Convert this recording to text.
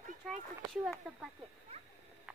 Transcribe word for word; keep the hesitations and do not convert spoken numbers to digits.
He tries to chew up the bucket.